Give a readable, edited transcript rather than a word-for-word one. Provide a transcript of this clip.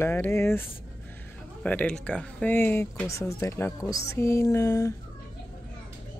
Para el café, cosas de la cocina.